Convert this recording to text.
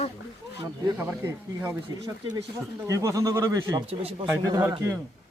তোমার প্রিয় খাবার কি? কি খাও বেশি? সবচেয়ে বেশি পছন্দ? কি পছন্দ করো বেশি খাইতে তোমার কি?